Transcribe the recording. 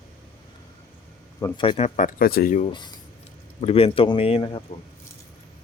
ส่วนไฟหน้าปัดก็จะอยู่ บริเวณตรงนี้นะครับผม